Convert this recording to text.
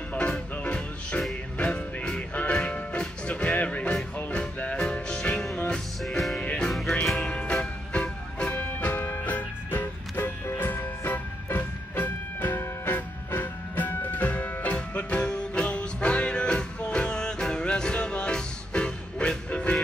But those she left behind still carry hope that she must see in green. But blue glows brighter for the rest of us, with the